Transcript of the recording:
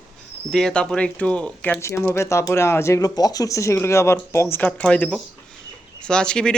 দিয়ে তারপরে একটু ক্যালসিয়াম হবে, তারপরে যেগুলো পক্স উঠছে সেগুলোকে আবার পক্স গার্ড খাওয়াই দেবো। সো আজকে ভিডিও।